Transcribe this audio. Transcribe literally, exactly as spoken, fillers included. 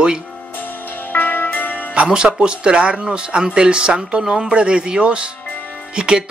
Hoy vamos a postrarnos ante el santo nombre de Dios y que